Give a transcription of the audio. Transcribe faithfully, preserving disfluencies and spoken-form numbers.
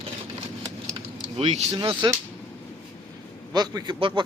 Bu ikisi nasıl? Bak bak bak. Bak.